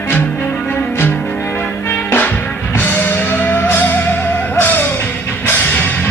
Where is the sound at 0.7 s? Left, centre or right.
Left.